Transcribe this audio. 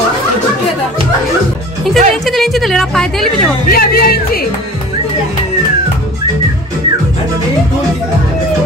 ಇಂಚಿದಲ್ಲ ಇಂಚಿದಲ್ಲ ಇಂಚಿದಲ್ಲ ರಪ್ಪ ತಿಳಿಬಿಡು. ಇಂಚಿ.